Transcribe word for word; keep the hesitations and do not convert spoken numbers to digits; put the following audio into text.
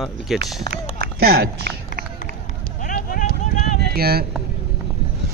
Wicket. Catch.